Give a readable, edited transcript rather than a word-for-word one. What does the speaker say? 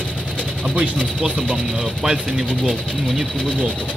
Обычным способом, пальцами в иголку, ну, нитку в иголку.